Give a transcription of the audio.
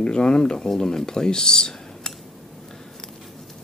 On them to hold them in place.